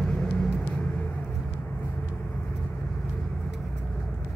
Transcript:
(no speech)